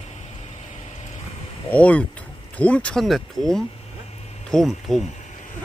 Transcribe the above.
어휴, 돔 쳤네, 돔. 돔, 돔.